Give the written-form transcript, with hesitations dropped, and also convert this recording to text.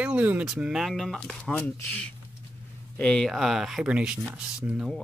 Breloom, it's Magnum Punch. A Hibernation Snow.